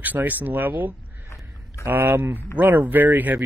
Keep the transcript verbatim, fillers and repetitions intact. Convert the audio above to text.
Nice and level. Um, run a very heavy